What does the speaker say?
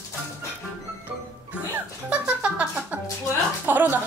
뭐야? 바로 나.